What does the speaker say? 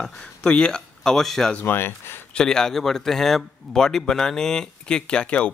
तो ये अवश्य आजमाएं। चलिए आगे बढ़ते हैं। बॉडी बनाने के क्या क्या।